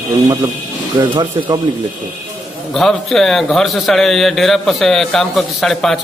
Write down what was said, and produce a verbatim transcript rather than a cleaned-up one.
मतलब घर से कब निकले थे? घर से घर से साढ़े ये डेरा पर से काम करके साढ़े पाँच।